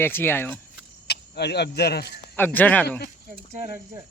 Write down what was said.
બેસી આવ્યો. અગજર. અગજર હતો.